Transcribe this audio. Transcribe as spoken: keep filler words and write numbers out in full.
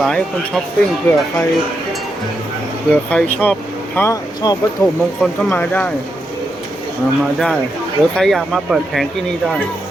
หลายคนช้อปปิ้งเผื่อใคร เผื่อใครชอบพระชอบวัตถุมงคลก็มาได้ มามาได้ หรือใครอยากมาเปิดแผงที่นี่ได้